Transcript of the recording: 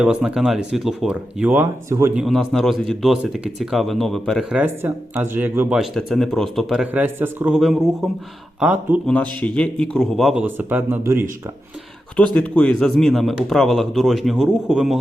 Вас на каналі Світлофор.ЮА. Сьогодні у нас на розгляді досить таки цікаве нове перехрестя, адже, як ви бачите, це не просто перехрестя з круговим рухом, а тут у нас ще є і кругова велосипедна доріжка. Хто слідкує за змінами у правилах дорожнього руху, ви могли